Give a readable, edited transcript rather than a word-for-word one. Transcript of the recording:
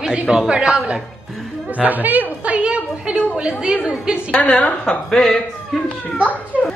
بيجي بالفراولة. وصحي وطيب وحلو ولذيذ وكل شيء. أنا حبيت كل شيء.